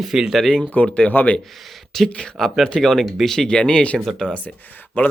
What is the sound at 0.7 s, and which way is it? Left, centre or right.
Speech, left.